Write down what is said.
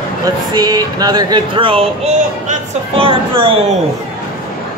Let's see another good throw. Oh, that's a far throw.